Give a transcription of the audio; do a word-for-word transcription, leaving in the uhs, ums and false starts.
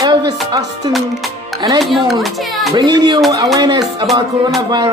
Elvis Austin and Edmond, bringing you awareness about coronavirus.